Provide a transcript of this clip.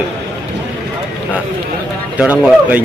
ചടങ്ങ് കഴിഞ്ഞു.